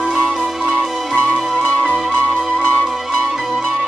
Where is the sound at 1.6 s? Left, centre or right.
Left.